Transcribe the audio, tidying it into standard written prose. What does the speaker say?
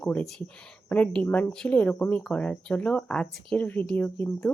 করেছি, মানে ডিমান্ড ছিল এরকমই করার। চলো আজকের ভিডিও কিন্তু।